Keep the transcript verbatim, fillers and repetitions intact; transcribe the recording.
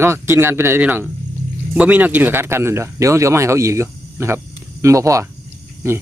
ก็กินกันเป็นไงพี่น้อง บ่มีแนวกินกับกัดกันเด้อเดี๋ยวผมจะเอามาให้เขาอีกอยู่นะครับมันบ่พอ นี่